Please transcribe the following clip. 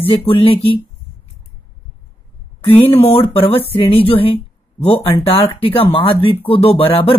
जे कुल ने की। क्वीन मोड पर्वत श्रेणी जो है वो अंटार्कटिका महाद्वीप को दो बराबर।